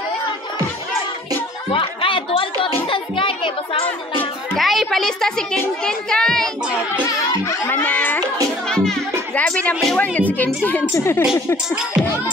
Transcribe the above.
Wa kay tuwan to attendance kay basahon nila. Kay palista si Kinkin kay. Mana. Grabe number 1 gid si Kinkin.